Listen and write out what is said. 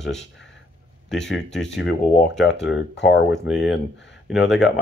These two people walked out to their car with me, and you know, they got my